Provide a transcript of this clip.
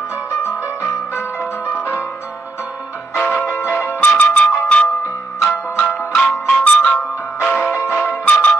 (no speech)